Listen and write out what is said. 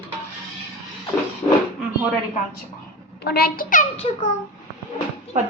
ஒரு அடி காமிச்சுக்கோ. ஒரு அடி காமிச்சுக்கோ.